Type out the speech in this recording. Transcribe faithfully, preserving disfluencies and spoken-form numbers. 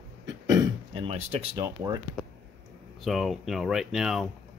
And my sticks don't work. So, you know, right now,